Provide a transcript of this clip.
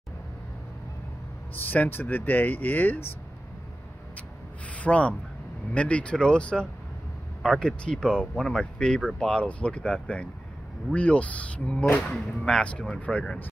Scent of the day is from Mendittorosa, Archetipo, one of my favorite bottles. Look at that thing. Real smoky, masculine fragrance.